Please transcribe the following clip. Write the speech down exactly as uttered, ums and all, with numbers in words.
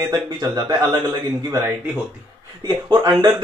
तक भी चल जाता है, अलग अलग इनकी वैरायटी होती है, ठीक है। और अंडर।